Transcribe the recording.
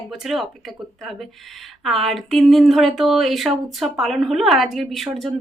এক বছরে অপেক্ষা করতে হবে। আর 3 দিন ধরে তো এইসব উৎসব পালন হলো, আর আজকের বিসর্জন।